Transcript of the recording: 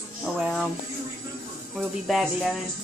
Oh well. We'll be back, Lemon.